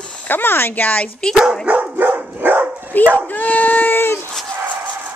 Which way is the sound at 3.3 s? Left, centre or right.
Left.